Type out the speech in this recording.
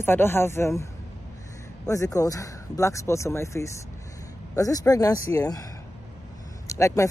If I don't have what's it called, black spots on my face. Because this pregnancy, like my